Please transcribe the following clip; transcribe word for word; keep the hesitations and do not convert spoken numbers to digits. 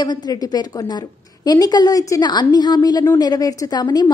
రేవంత్ రెడ్డి పేర్కొన్నారు. ఎన్నికల్లో ఇచ్చిన అన్ని హామీలను నెరవేర్చుతామని.